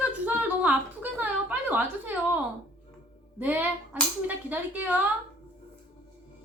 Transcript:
주사를 너무 아프게 놔요. 빨리 와주세요. 네, 알겠습니다. 기다릴게요.